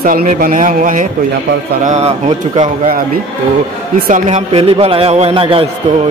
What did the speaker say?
साल में बनाया हुआ है, तो यहाँ पर सारा हो चुका होगा अभी। तो इस साल में हम पहली बार आया हुआ है ना गाइस, तो।